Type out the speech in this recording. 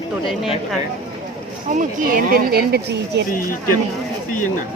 ตัวใดแน่ค่ะ เอาเมื่อกี้เห็นเป็น47 47 4ยังน่ะ